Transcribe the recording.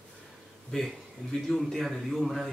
باهي، الفيديو متاعنا اليوم راهي.